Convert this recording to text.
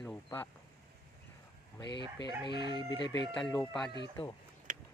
Lupa. May binibentang lupa dito.